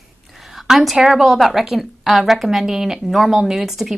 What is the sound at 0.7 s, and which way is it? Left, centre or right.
A woman's voice, centre.